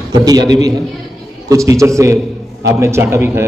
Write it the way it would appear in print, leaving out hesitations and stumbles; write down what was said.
खट्टी यादें भी हैं, कुछ टीचर से आपने चांटा भी खाया।